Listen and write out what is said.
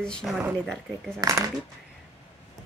29 de lei, dar cred că s-a scumpit.